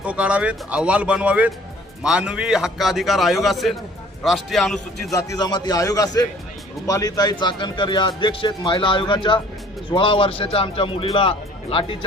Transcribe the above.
काढावेत, अहवाल बनवावेत. मानवी हक्क अधिकार आयोग असेल, राष्ट्रीय अनुसूचित जाती जमाती आयोग असेल, रुपालीताई चाकणकर या अध्यक्ष आहेत महिला आयोगाच्या. 16 वर्षाच्या आमच्या मुलीला लाठीच्या.